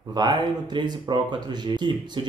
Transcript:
Vai no 13 Pro 4G, que se o